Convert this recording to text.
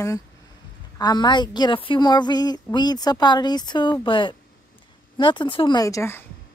And I might get a few more weeds up out of these two, but nothing too major.